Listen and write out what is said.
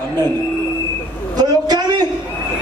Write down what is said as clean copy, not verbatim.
Amen. Toyokani.